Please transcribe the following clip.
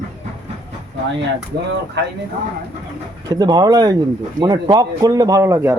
তো আমি একদমই ওর খাইনি তো। খেতে ভালো লাগে কিন্তু, মানে টক করলে ভালো লাগে। আর।